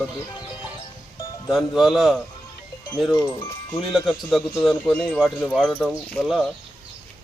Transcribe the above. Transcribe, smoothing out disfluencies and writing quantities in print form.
దాని ద్వారా మీరు కూలీల ఖర్చు తగ్గుతుంది అనుకొని వాటిని వాడటం వల్ల.